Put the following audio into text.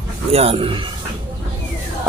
Yan.